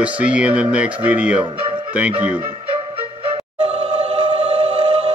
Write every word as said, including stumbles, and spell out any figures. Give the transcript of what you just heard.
See you in the next video. Thank you.